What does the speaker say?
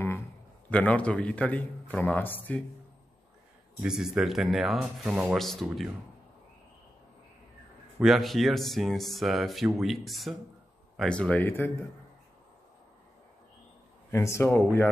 The north of Italy, from Asti. This is Delta NA from our studio. We are here since a few weeks, isolated, and so we are.